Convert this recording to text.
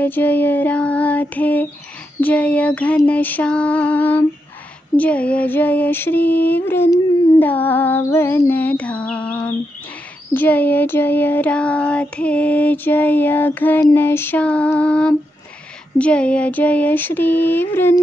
जय राधे जय घनश्याम, जय जय श्री वृंदावन धाम. जय जय राधे जय घनश्याम, जय जय श्री.